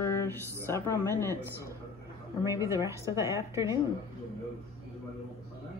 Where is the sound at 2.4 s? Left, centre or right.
Centre.